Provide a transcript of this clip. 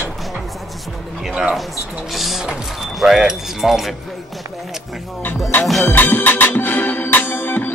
You know, just right at this moment.